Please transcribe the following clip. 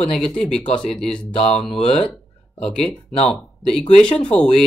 Negative? Because it is downward. Okay, now the equation for weight.